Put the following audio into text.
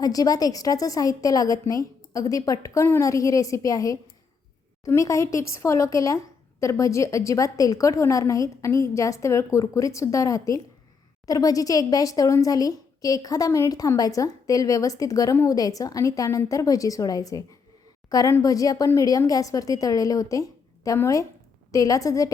अजिबात एक्स्ट्राचं साहित्य लागत नाही, अगदी पटकन होणारी ही रेसिपी आहे. तुम्ही काही टिप्स फॉलो केल्या तर भजी अजिबात तेलकट होणार नाहीत आणि जास्त वेळ कुरकुरीतसुद्धा राहतील. तर भजीची एक बॅच तळून झाली की एखादा मिनिट थांबायचं, तेल व्यवस्थित गरम होऊ द्यायचं आणि त्यानंतर भजी सोडायचे. कारण भजी आपण मीडियम गॅसवरती तळलेले होते, त्यामुळे तेलाचं जे